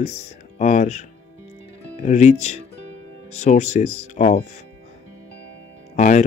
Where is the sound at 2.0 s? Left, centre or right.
Left.